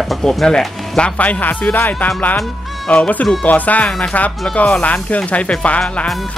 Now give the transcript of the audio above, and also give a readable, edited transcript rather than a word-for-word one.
ประกบนั่นแหละรางไฟหาซื้อได้ตามร้านวัสดุก่อสร้างนะครับ แล้วก็ร้านเครื่องใช้ไฟฟ้าร้าน